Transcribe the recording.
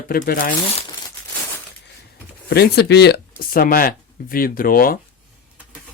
Прибирання. В принципі, саме відро.